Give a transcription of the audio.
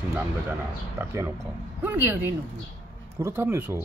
난 거잖아. 딱 깨놓고. 그런 게 어디 있노? 그렇다면서.